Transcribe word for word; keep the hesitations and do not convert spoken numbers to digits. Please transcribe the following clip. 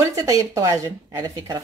اللي تيطيب الطواجن على فكرة.